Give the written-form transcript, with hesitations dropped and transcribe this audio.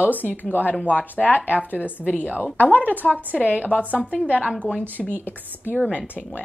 So you can go ahead and watch that after this video. I wanted to talk today about something that I'm going to be experimenting with.